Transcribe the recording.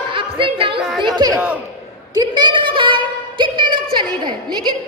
Ups and downs देखे, कितने लोग आए, कितने लोग चले गए, लेकिन।